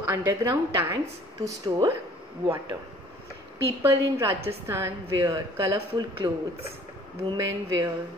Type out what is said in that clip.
Underground tanks to store water. People in Rajasthan wear colorful clothes. Women wear